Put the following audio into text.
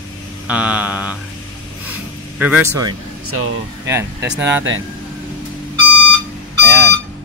Reverse horn. So, ayan, test na natin. Ayan.